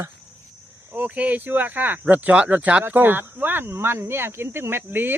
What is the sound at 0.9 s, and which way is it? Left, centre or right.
Speech, right.